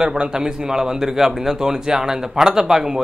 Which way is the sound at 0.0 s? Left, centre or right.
Centre.